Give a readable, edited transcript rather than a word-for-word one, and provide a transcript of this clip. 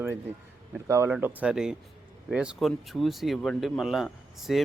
మీరు కావాలంటే ఒకసారి వేసుకొని చూసి ఇవ్వండి. మళ్ళీ సేమ్.